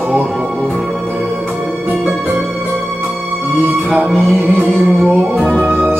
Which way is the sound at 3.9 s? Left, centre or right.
Right.